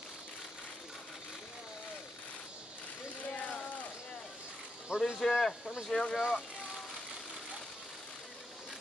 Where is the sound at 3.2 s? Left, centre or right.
Left.